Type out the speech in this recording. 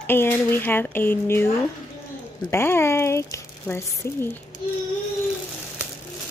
And we have a new bag. Let's see.